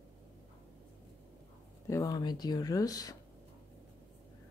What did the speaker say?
Devam ediyoruz.